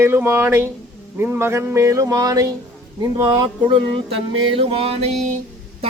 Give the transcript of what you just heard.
மேலுமானை நின் மகன் மேலுமானை நின் வாக்குழுல் தன்மேலுமானை.